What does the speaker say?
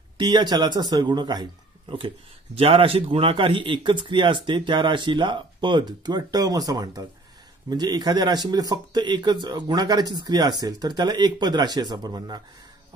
T या चलाचा सहगुणक आहे. ओके, ज्या राशीत गुणाकार ही एकच क्रिया असते त्या राशीला पद किंवा टर्म असं म्हणतात. म्हणजे एखाद्या राशीमध्ये फक्त एकच गुणाकाराचीच क्रिया असेल तर त्याला एक पद राशी असं आपण म्हणणार.